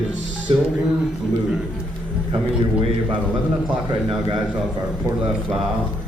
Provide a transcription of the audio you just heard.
Silverblue coming your way about 11 o'clock right now, guys, off our port left bow.